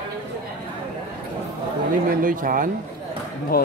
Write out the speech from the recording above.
នេះមានលុយច្រើន។